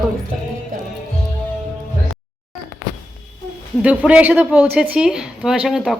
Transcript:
দুপুরে এসে তো পৌঁছেছি, তোমার সঙ্গে তখন।